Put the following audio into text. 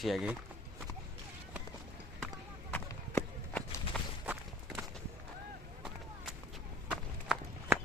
আগে।